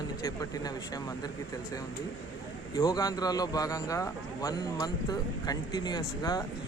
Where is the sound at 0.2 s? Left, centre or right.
Centre.